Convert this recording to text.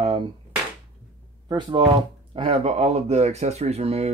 First of all, I have all of the accessories removed.